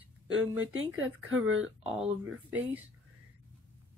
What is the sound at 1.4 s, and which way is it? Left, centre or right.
Speech, centre.